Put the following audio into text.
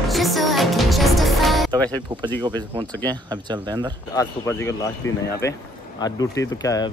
तो वैसे फूफा जी के ऑफिस पहुंच चुके हैं, अभी चलते हैं अंदर। आज फूफा जी का लास्ट दिन है यहाँ पे। आज ड्यूटी तो क्या है।